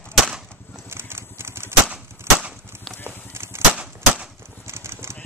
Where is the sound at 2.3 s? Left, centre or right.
Right.